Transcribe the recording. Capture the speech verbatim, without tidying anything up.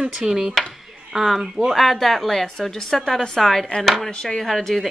Teeny. Um, we'll add that last, so just set that aside, and I want to show you how to do the